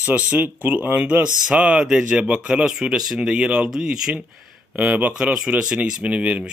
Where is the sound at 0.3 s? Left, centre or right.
Right.